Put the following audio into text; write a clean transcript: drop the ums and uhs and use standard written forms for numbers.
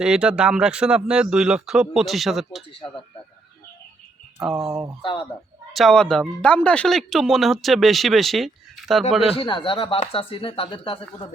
এটার দাম রাখছেন আপনি 2,25,000। 25,000 টাকা। ও। চাওয়া দাম। চাওয়া দাম। দামটা আসলে একটু মনে হচ্ছে বেশি বেশি। তারপরে বেশি না, যারা বাচ্চা চিনে তাদের কাছে কোনো।